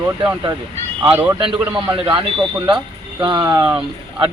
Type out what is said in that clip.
రోడ్డే ఉంటుంది. ఆ రోడ్డు అంటే కూడా మమ్మల్ని రానికోకుండా.